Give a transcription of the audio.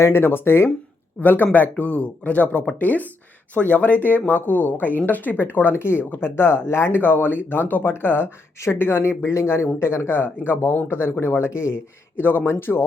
అండి, నమస్తే. Welcome back to Raza Properties. So ఎవరైతే మాకు ఒక ఇండస్ట్రీ పెట్టుకోవడానికి ఒక పెద్ద ల్యాండ్ కావాలి, దాంతోపాటుగా షెడ్ కానీ బిల్డింగ్ కానీ ఉంటే కనుక ఇంకా బాగుంటుంది అనుకునే వాళ్ళకి ఇది ఒక మంచి.